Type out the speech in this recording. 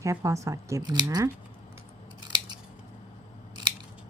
แค่พอสอดเก็บนะ